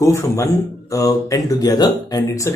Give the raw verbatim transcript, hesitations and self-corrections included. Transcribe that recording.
Go from one uh, end to the other, and it's a